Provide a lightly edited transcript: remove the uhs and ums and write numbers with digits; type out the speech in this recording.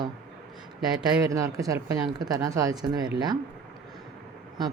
ലേറ്റായി വരുന്നവർക്ക് ചിലപ്പോൾ ഞങ്ങൾക്ക് തരാൻ സാധിച്ചെന്ന് വരില്ല.